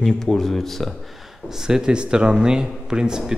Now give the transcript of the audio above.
Не пользуются. С этой стороны, в принципе,